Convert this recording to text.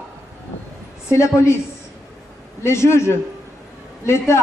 C'est la police, les juges, l'État.